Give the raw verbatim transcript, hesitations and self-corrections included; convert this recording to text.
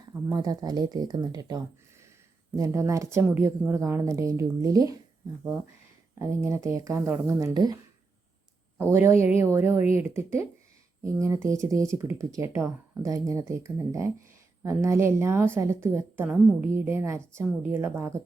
അമ്മ അതാ തലയിൽ തേക്കുന്നുണ്ട് കേട്ടോ. ഇതുണ്ടോ, നരച്ച മുടിയൊക്കെ നിങ്ങൾ കാണുന്നുണ്ട് അതിന്റെ ഉള്ളിൽ. അപ്പോൾ അതിങ്ങനെ തേക്കാൻ തുടങ്ങുന്നുണ്ട്. ഓരോ ഇഴ ഓരോ ഇഴ എടുത്തിട്ട് ഇങ്ങനെ തേച്ച് തേച്ച് പിടിപ്പിക്കുക കേട്ടോ. അതാ ഇങ്ങനെ തേക്കുന്നുണ്ട്. എന്നാലേ എല്ലാ സ്ഥലത്തും എത്തണം. മുടിയുടെ നരച്ച മുടിയുള്ള ഭാഗത്ത്.